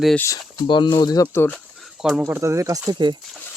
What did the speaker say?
দেশ বন্য অধিদপ্তর কর্মকর্তাদের কাছ থেকে।